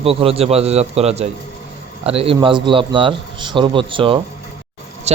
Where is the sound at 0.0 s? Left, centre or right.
Right.